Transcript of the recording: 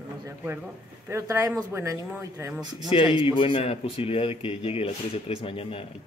De acuerdo, pero traemos buen ánimo y traemos Sí hay buena posibilidad de que llegue la 3 de 3 mañana.